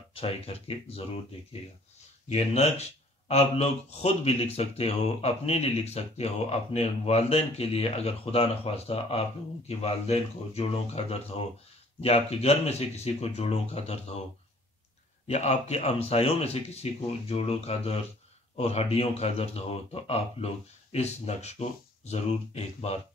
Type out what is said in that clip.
Try करके ज़रूर देखिएगा। ये नक्श आप लोग ख़ुद भी लिख सकते हो, अपने लिए लिख सकते हो, अपने वालिदैन के लिए। अगर खुदा न ख्वास्ता आप लोगों के वालिदैन को जोड़ों का दर्द हो, या आपके घर में से किसी को जोड़ों का दर्द हो, या आपके हमसायों में से किसी को जोड़ों का दर्द और हड्डियों का दर्द हो, तो आप लोग इस नक्श को ज़रूर एक बार।